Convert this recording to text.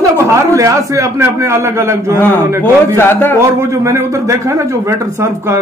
मतलब हर लिहाज से अपने अपने अलग अलग जो है उन्होंने बहुत ज्यादा। और वो जो मैंने उधर देखा ना, जो वेटर सर्व कर।